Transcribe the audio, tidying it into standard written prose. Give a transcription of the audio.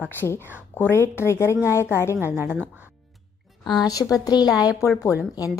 പക്ഷേ കുറേ ട്രിഗറിംഗ് ആയ കാര്യങ്ങൾ നടന്നു. ആശുപത്രിയിലായപ്പോൾ പോലും.